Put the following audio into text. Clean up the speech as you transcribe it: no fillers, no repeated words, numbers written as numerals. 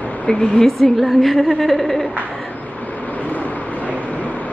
Kagigising lang.